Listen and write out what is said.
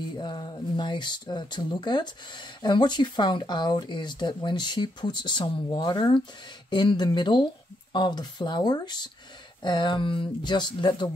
Nice to look at. And what she found out is that when she puts some water in the middle of the flowers, just let the